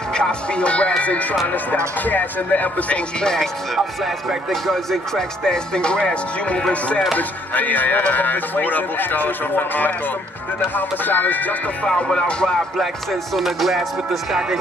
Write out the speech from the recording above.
Cops be harassing, trying to stop cash, and the episodes pass. I flash back the guns and crack stashed in grass. You moving savage. Eieiei, zweiter Buchstabe schon von Marco. Then the homicide is justified when I ride black tints on the glass with the stocking.